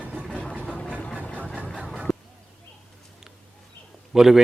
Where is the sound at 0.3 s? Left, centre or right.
Centre.